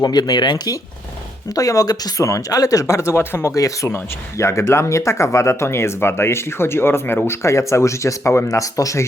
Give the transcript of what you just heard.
Jednej ręki, no to je mogę przesunąć, ale też bardzo łatwo mogę je wsunąć. Jak dla mnie taka wada to nie jest wada. Jeśli chodzi o rozmiar łóżka, ja całe życie spałem na 160